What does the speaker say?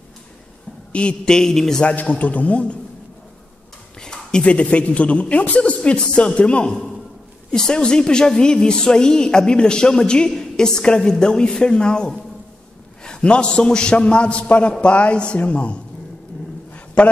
E ter inimizade com todo mundo? E ver defeito em todo mundo? Eu não preciso do Espírito Santo, irmão. Isso aí os ímpios já vivem. Isso aí a Bíblia chama de escravidão infernal. Nós somos chamados para a paz, irmão. Para